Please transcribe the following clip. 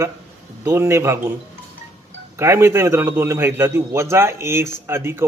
दोनने भागून काय मिळतं मित्रांनो? दोनने भागितलं ती वजा एक्स अधिक.